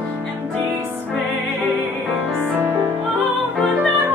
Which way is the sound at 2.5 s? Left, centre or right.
Right.